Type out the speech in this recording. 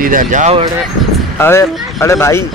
सीधा जाओ। अरे अरे अरे भाई।